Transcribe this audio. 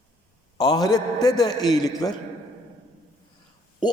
Ahirette de iyilik ver. O